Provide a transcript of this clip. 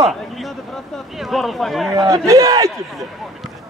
Здорово, Саша. Бейте, блядь!